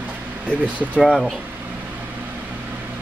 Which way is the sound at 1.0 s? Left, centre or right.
Centre.